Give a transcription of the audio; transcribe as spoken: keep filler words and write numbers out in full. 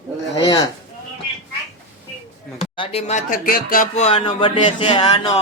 અહીંયા ગાડી માથે કેક કાપો, આનો બર્થડે છે આનો.